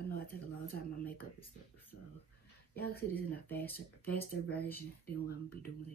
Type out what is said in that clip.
I know I take a long time my makeup and stuff, so y'all can see this in a faster version than what I'm gonna be doing.